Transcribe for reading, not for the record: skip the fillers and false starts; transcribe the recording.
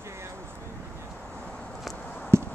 I was filming it.